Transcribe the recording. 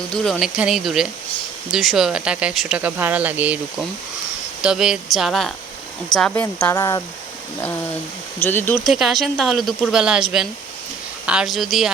দূরে, অনেকখানি দূরে, 200 টাকা 100 টাকা ভাড়া লাগে এরকম। তবে যারা যাবেন তারা যদি দূর থেকে আসেন তাহলে দুপুরবেলা আসবেন, আর যদি